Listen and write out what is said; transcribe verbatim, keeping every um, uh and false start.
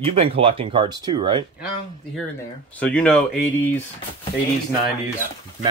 You've been collecting cards too, right? Um, here and there. So you know eighties, eighties, nineties, yep.